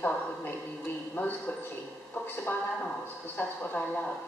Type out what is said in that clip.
Felt would make me read most quickly books about animals, because that's what I love.